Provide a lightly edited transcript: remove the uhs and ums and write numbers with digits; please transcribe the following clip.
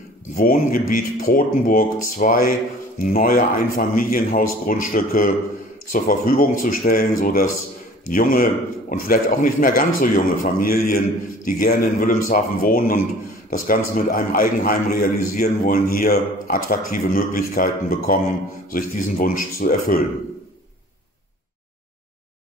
Wohngebiet Potenburg 2 neue Einfamilienhausgrundstücke zur Verfügung zu stellen, sodass junge und vielleicht auch nicht mehr ganz so junge Familien, die gerne in Wilhelmshaven wohnen und das Ganze mit einem Eigenheim realisieren wollen, hier attraktive Möglichkeiten bekommen, sich diesen Wunsch zu erfüllen.